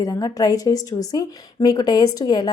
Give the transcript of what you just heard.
విధంగా ట్రై చేసి చూసి మీకు టేస్ట్ ఎలా.